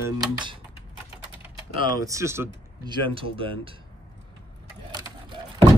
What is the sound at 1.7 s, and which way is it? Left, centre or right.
A man's voice, centre.